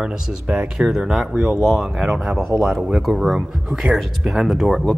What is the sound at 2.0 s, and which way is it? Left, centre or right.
Speech, centre.